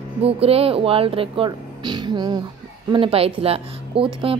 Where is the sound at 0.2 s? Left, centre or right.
Centre.